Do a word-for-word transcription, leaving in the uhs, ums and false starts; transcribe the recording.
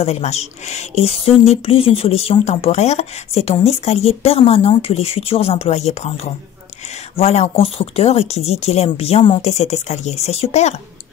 Sovelmash. Et ce n'est plus une solution temporaire, c'est un escalier permanent que les futurs employés prendront. Voilà un constructeur qui dit qu'il aime bien monter cet escalier. C'est super!